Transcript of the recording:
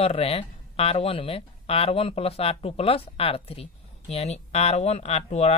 कर रहे हैं R1 में R1 plus R2 plus R3, यानी R1 R2 और।